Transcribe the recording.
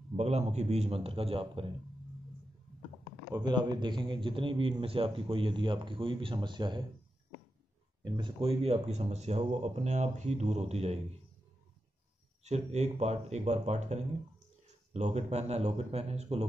बगलामुखी बीज मंत्र का जाप करें। और फिर आप ये देखेंगे जितनी भी इनमें से आपकी कोई, यदि आपकी कोई भी समस्या है, इनमें से कोई भी आपकी समस्या हो, वो अपने आप ही दूर होती जाएगी। सिर्फ एक बार पाठ करेंगे। लॉकेट पहनना है लॉकेट पहने, इसको।